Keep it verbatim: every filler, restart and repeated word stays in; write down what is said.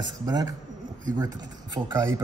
Essa branca, o Igor tá tentando focar aí pra